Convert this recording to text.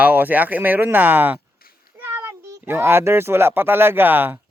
Oo, si Aki mayroon na. Lawan dito. Yung others wala pa talaga.